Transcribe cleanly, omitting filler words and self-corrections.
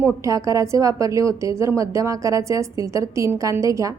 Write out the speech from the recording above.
मोठ्या आकाराचे वापरले होते, जर मध्यम आकाराचे असतील तर 3 कांदे घ्या.